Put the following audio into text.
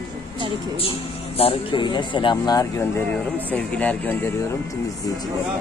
Darıköy'üne. Darıköy'üne selamlar gönderiyorum, sevgiler gönderiyorum tüm izleyicilerime.